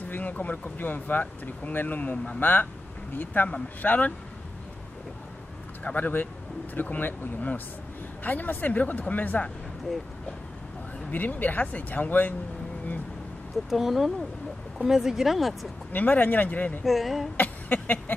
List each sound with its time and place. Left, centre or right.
0.1 s speech: left
5.9 s speech: left
9.9 s speech: centre
11.1 s speech: left
13.7 s speech: centre
15.9 s speech: left
16.8 s speech: centre
17.8 s a sound: left